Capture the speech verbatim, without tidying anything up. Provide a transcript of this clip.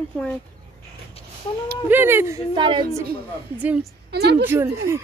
Prank. Vini, talè, di, di, Team June.